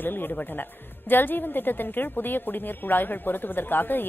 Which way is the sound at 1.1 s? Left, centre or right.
Left.